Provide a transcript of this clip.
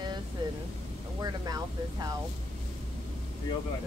And word of mouth is how. Are you open like